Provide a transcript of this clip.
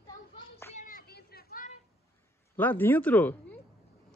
Então vamos ver lá dentro agora? Lá dentro? Uhum.